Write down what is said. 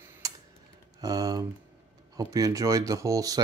Hope you enjoyed the whole